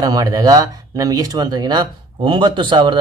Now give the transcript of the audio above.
ಮಾಡಿದಾಗ ನಮಗೆ ಎಷ್ಟು ಅಂತಂದ್ರೆ 9,000.